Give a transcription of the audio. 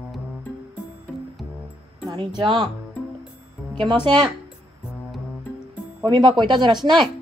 マリンちゃん、いけません。ゴミ箱いたずらしない。